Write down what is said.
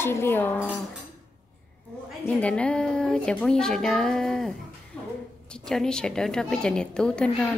Chi liều nên là nó chả bao nhiêu sẽ đỡ cho nó sẽ đỡ cho bây giờ nè tú tuân ra.